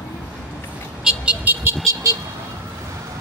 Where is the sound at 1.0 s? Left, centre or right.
Centre.